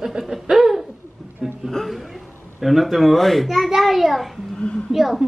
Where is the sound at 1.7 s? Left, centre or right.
Centre.